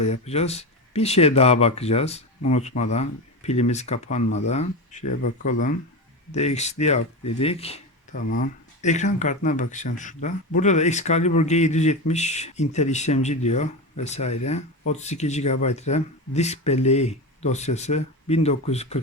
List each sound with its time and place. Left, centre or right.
0.0 s speech: centre